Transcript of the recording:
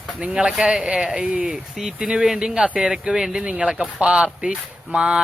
നിങ്ങളൊക്കെ ഈ സീറ്റിന് വേണ്ടിയും കസേരക്ക് വേണ്ടി നിങ്ങളൊക്കെ പാർട്ടി.